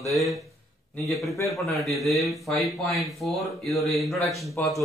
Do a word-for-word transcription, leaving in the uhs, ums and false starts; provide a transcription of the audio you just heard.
வந்து நீங்க ப்ரிப்பேர் பண்ண வேண்டியது five point four. இது ஒரு இன்ட்ரோடக்ஷன் பார்ட்.